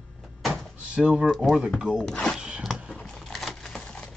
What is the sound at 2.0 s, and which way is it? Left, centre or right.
Speech, centre.